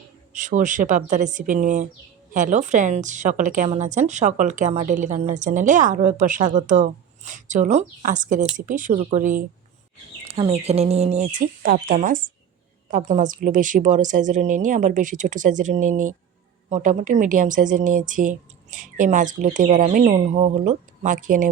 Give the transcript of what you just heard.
সর্ষে পাবদা রেসিপি নিয়ে। হ্যালো ফ্রেন্ডস, সকলে কেমন আছেন? সকলকে আমার ডেলি রান্নার চ্যানেলে আরও একবার স্বাগত। চলুন আজকে রেসিপি শুরু করি। আমি এখানে নিয়ে নিয়েছি পাবদা মাছ। পাবদা মাছগুলো বেশি বড় সাইজেরও নিয়ে নিই, আবার বেশি ছোটো সাইজেরও নিয়ে নিই, মোটামুটি মিডিয়াম সাইজের নিয়েছি। এই মাছগুলোতে এবার আমি নুন হলুদ মাখিয়ে নেব।